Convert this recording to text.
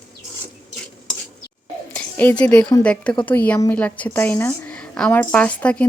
এই যে দেখুন, দেখতে কত ইয়াম্মি লাগছে, তাই না? আমার পাস্তা কিন্তু।